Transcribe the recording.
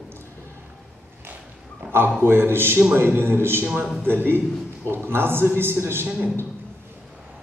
Ако е решима или нерешима, дали от нас зависи решението?